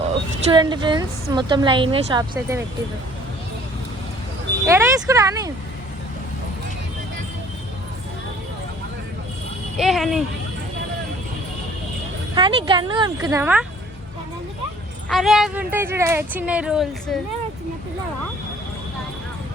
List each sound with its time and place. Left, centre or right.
0.5 s a woman's voice: centre
4.6 s a woman's voice: centre
9.7 s speech: centre
12.3 s a woman's voice: centre
15.1 s speech: centre